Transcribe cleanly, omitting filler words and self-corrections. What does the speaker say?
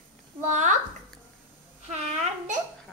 Walk hard.